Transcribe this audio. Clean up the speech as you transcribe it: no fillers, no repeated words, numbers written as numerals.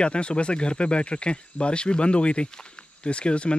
आते हैं, सुबह से घर पे बैठ रखे हैं, बारिश भी बंद हो गई थी तो इसकी वजह से मैंने।